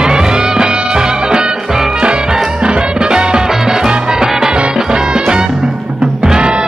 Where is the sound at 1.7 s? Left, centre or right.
Centre.